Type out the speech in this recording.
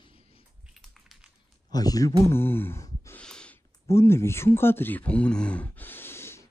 아, 일본은 뭔 놈의 흉가들이 보면은.